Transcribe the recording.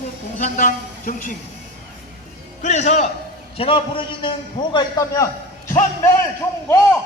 공산당 정치입니다. 그래서 제가 부르짖는 구호가 있다면 천멸중공!